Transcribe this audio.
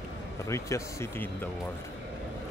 Richest city in the world.